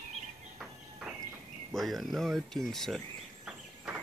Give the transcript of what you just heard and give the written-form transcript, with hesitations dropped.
But yuh know di ting set.